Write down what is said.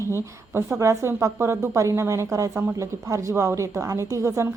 पण सगळा स्वयंपाक परत दुपारी नव्याने करायचा म्हटलं की फार जीवावर येतं आणि तिघंजण.